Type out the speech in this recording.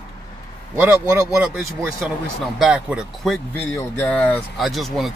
What up, what up, what up? It's your boy Stunna Reese, and I'm back with a quick video, guys. I just want to